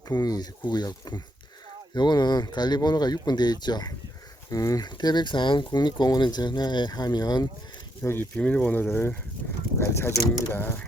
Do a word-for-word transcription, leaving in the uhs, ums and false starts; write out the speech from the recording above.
품이 구구약품. 요거는 관리번호가 육 번 되어 있죠. 음, 태백산 국립공원에 전화하면 여기 비밀번호를 가르쳐줍니다.